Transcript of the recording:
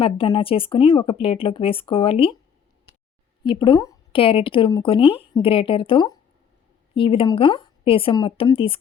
మద్దన చేసుకుని ఒక ప్లేట్లోకి వేసుకోవాలి. ఇప్పుడు క్యారెట్ తురుముకొని గ్రేటర్తో ఈ విధంగా పేసం మొత్తం.